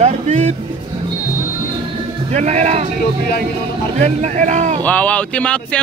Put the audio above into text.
Arbitre jël na élan. Jël na élan. Waaw, Timac.